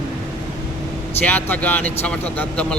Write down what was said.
చేతగాని చవట దద్దమ్మల.